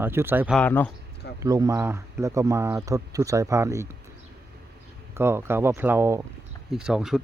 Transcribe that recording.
ชุดสายพานเนาะ ครับ ลงมาแล้วก็มาทดชุดสายพานอีก ก็กะว่าเพลาอีก2ชุด